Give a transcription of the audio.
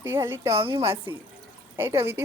তুই হলি টমি মাসি। এই টমি, তুই।